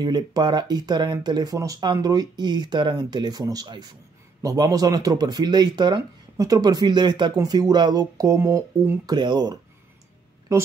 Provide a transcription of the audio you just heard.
Para Instagram en teléfonos Android y Instagram en teléfonos iPhone. Nos vamos a nuestro perfil de Instagram. Nuestro perfil debe estar configurado como un creador. Lo